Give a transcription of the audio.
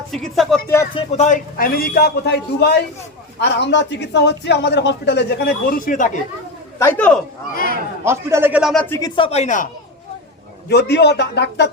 চিকিৎসা করতে যাচ্ছে কোথায় আমেরিকা, কোথায় দুবাই, আর আমরা চিকিৎসা হচ্ছে আমাদের হসপিটালে, যেখানে গরু শুয়ে থাকে, তাই তো? হসপিটালে গেলে আমরা চিকিৎসা পাই না, যদিও ডাক্তার।